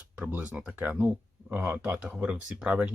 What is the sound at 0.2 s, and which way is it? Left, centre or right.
Speech, centre.